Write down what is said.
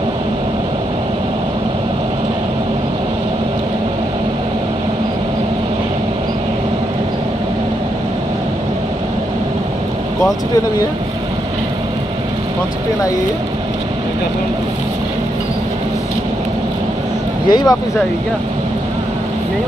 कौन सी ट्रेन है भैया? कौन सी ट्रेन आई है ये? यही वापस आएगी क्या? यही।